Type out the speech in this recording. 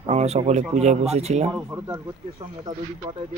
আমরা সকলে পূজায় বসেছিলাম।